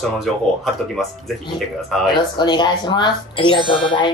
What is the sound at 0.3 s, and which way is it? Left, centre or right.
Speech, centre.